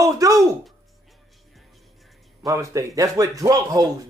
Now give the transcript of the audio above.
Hoes do. My mistake. That's what drunk hoes